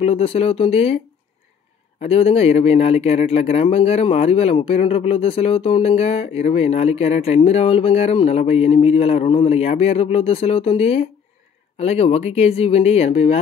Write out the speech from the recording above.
దశలు అవుతుంది. అదేవిధంగా 24 క్యారెట్ల గ్రామ్ బంగారం 6,032 రూపాయల దశలు అవుతూ ఉండగా 24 క్యారెట్ల 8 గ్రాముల బంగారం 48,256 రూపాయల దశలు అవుతుంది. అలాగే 1 కేజీ వెండి 80,000.